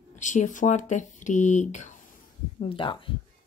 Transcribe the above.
Și e foarte frig. Da.